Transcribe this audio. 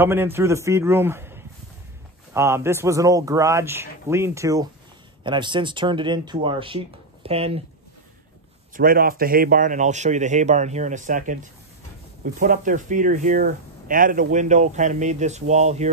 Coming in through the feed room, this was an old garage lean-to, and I've since turned it into our sheep pen. It's right off the hay barn, and I'll show you the hay barn here in a second. We put up their feeder here, added a window, kind of made this wall here.